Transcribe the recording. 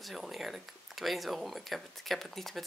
Dat is heel oneerlijk. Ik weet niet waarom. Ik heb het niet met